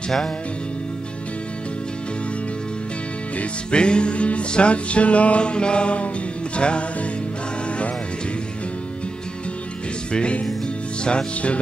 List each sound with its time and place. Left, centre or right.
3.7 s music: left
10.1 s music: left